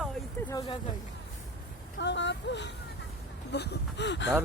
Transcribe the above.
이때 저기 저기. 아, 아파. 나를.